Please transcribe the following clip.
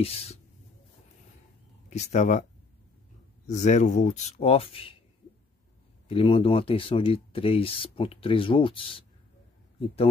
Que estava 0 volts off, ele mandou uma tensão de 3.3 volts. Então